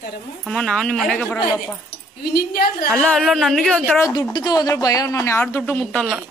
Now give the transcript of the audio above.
ಅಮ್ಮ, ನಾವು ನಿಮ್ಮ ಮನೆಗೆ ಬರಲ್ಲಪ್ಪ. ಅಲ್ಲ ಅಲ್ಲ, ನನಗೆ ಒಂಥರ ದುಡ್ಡು ಅಂದ್ರೆ ಭಯ, ನಾನು ಯಾರ ದುಡ್ಡು ಮುಟ್ಟಲ್ಲ.